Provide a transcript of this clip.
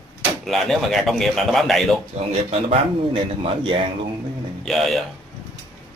Là nếu mà gà công nghiệp là nó bám đầy luôn. Công nghiệp là nó bám cái này nó mở vàng luôn mấy cái này. Dạ dạ.